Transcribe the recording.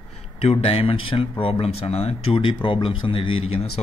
Two dimensional problems ആണ്, അതാണ് 2D problems എന്ന് എഴുതിയിരിക്കുന്നത്. സോ